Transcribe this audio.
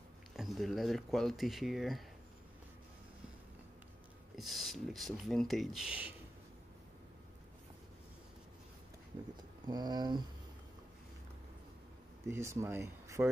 And the leather quality here, it looks so vintage. Look at that one. This is my first.